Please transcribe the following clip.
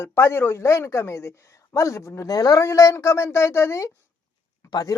10 రోజుల ఇన్కమ్ ఇది. మళ్ళీ నెల రోజుల ఇన్కమ్ ఎంత అవుతుంది? 10.